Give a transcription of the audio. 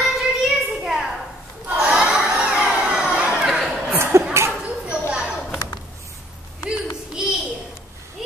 100 years ago. Now I do feel that old. Who's he?